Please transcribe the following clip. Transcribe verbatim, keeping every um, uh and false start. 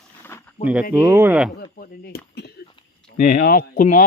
นี่ก็ดูเลย นี่เอาคุณหมอ